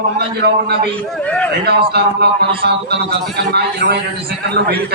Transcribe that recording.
ముందంజలో ఉన్నవి. రెండవ స్థానంలో కొనసాగుతున్న జత కన్నా 22 సెకండ్లు.